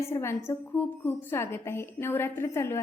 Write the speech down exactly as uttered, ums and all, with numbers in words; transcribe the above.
सर्वांचं खूप खूप स्वागत आहे. नवरात्र चालू.